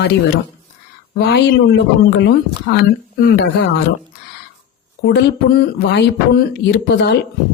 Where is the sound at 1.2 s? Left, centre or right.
Left.